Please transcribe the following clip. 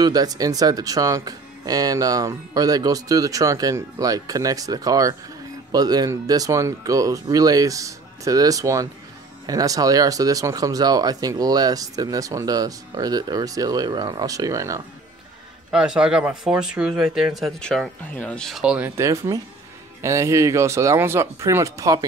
That's inside the trunk, and or that goes through the trunk and like connects to the car. But then this one goes relays to this one, and that's how they are. So this one comes out, I think, less than this one does, or it's the other way around. I'll show you right now. Alright, so I got my 4 screws right there inside the trunk, you know, just holding it there for me. And then here you go. So that one's pretty much popping.